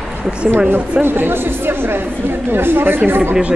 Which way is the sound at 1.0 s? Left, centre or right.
Right.